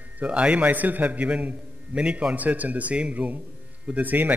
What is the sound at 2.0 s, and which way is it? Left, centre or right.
Speech, centre.